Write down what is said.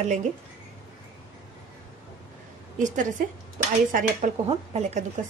लेंगे इस तरह से। तो आइए सारे एप्पल को हम पहले कद्दूकस।